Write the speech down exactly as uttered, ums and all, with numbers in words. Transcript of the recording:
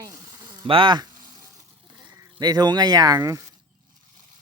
บ้า ในถุงอะหยัง